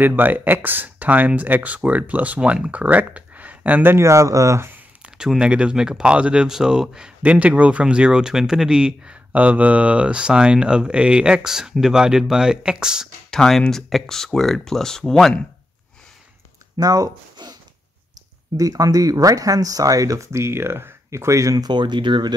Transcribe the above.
By x times x squared plus 1, correct? And then you have two negatives make a positive, so the integral from 0 to infinity of sine of ax divided by x times x squared plus 1. Now, on the right-hand side of the equation for the derivative,